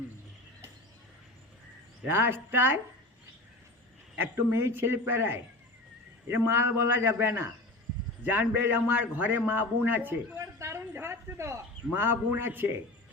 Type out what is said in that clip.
রাস্তায় একটু মেয়ে ছেলে পেরায়, এটা মাল বলা যাবে না, জানবে যে আমার ঘরে মা বোন আছে, মা বোন আছে।